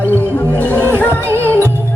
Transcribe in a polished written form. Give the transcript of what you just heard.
ให้มี